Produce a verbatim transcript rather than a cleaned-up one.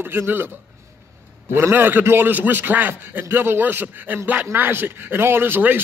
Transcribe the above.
Begin to deliver. When America do all this witchcraft and devil worship and black magic and all this race.